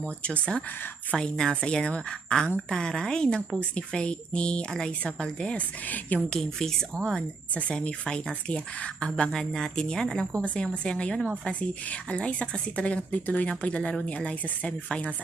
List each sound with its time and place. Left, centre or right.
0.2 s speech: centre
6.3 s speech: centre